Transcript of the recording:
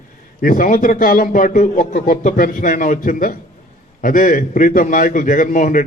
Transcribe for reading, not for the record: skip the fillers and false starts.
ఈ సంవత్సర కాలం పాటు ఒక్క కొత్త పెన్షన్ అయినా వచ్చిందా? అదే ప్రీతం నాయకులు జగన్మోహన్ రెడ్డి.